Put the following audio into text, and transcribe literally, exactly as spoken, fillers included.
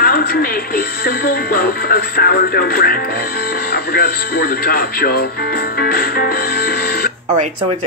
How to make a simple loaf of sourdough bread. Okay. I forgot to score the tops, y'all. All right, so it's,